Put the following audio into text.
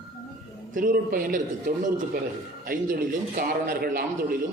திருவருட்பயனில் இருக்குது. 90க்கு பிறகு ஐந்தொழிலும் காரணர்கள் ஆந்தொழிலும்.